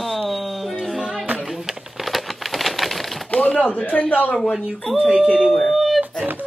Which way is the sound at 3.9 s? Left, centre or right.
Left.